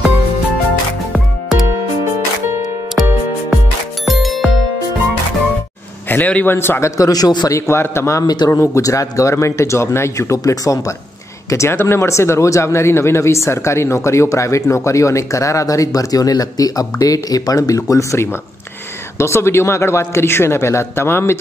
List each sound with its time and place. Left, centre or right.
4.0 s music: centre
6.0 s a man's voice: left
6.5 s speech: left
7.0 s a man's voice: left
7.8 s speech: left
8.5 s speech: left
8.8 s speech: left
11.5 s speech: left